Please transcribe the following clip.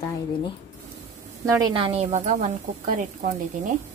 ಇದ್ದೀನಿ. ನೋಡಿ, ನಾನು ಇವಾಗ ಒಂದು ಕುಕ್ಕರ್ ಇಟ್ಕೊಂಡಿದ್ದೀನಿ.